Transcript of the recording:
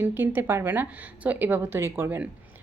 কিনতে পারবে না, সো এভাবে তৈরি করবেন।